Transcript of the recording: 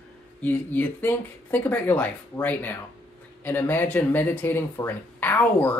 You think about your life right now and imagine meditating for an hour.